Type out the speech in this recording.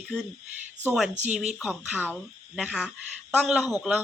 ขึ้น ส่วนชีวิตของเขานะคะ ต้องระหกระ